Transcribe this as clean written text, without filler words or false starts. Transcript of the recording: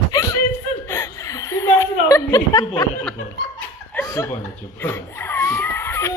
मैं सुनाऊंगी। चुप हो जा, चुप हो जा, चुप हो जा, चुप हो जा।